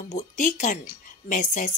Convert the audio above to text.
Buktikan message.